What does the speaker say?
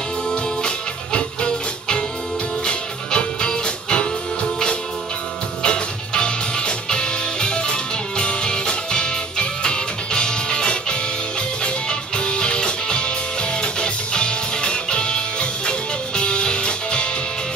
(no speech)